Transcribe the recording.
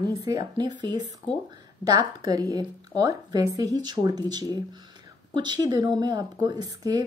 से अपने फेस को डैप करिए और वैसे ही छोड़ दीजिए। कुछ ही दिनों में आपको इसके